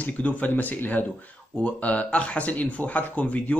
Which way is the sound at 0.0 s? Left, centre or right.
Left.